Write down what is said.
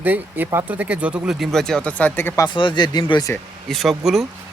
এই পাত্র থেকে যতগুলো ডিম রয়েছে, অর্থাৎ 4 থেকে 5 হাজার যে ডিম রয়েছে, এই সবগুলো।